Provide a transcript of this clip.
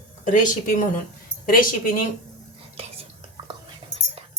Recipe म्हणून रेसिपीनी.